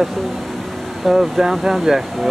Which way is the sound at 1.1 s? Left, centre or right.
Centre.